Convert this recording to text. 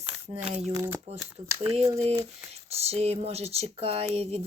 З нею поступили, чи, може, чекає від